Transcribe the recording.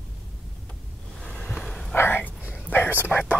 Alright, there's my thumb.